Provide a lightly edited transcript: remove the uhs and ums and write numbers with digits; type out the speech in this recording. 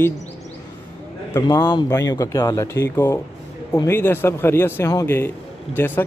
तमाम भाइयों का क्या हाल है? ठीक हो? उम्मीद है सब खैरियत से होंगे। जैसा।